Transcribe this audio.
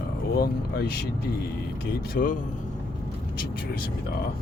의왕 ICD 게이트 진출했습니다.